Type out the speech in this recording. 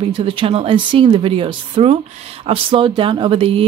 To the channel and seeing the videos through. I've slowed down over the